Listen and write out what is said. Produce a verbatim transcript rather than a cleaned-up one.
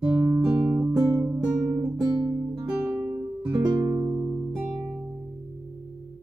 (no speech)